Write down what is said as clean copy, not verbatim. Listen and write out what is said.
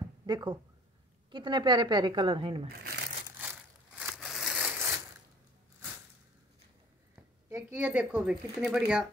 देखो कितने प्यारे प्यारे कलर हैं इनमें। एक ये देखो भाई कितनी बढ़िया।